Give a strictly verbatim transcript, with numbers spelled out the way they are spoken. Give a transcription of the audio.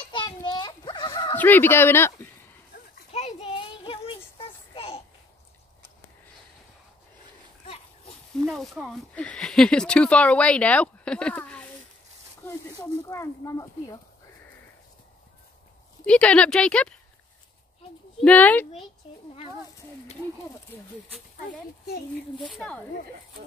Is Ruby going up? Katie, you can reach the stick. No, I can't. It's too far away now. Why? Because it's on the ground and I'm up here. You going up, Jacob? No. Reach it now. You get up here, Ruby. I don't think. No.